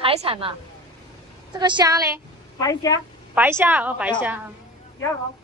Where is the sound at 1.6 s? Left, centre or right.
Centre.